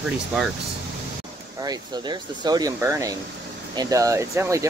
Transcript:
Pretty sparks. Alright, so there's the sodium burning, and it's definitely different.